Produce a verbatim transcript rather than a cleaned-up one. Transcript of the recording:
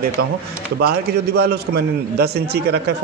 देता हूँ। तो बाहर की जो दीवार है उसको मैंने दस इंची का रखा है।